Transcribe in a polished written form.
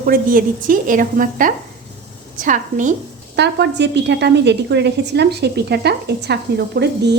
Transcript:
করে দিয়ে দিচ্ছি এরকম একটা ছাঁকনি। তারপর যে পিঠাটা আমি রেডি করে রেখেছিলাম সেই পিঠাটা এই ছাঁকনির ওপরে দিয়ে।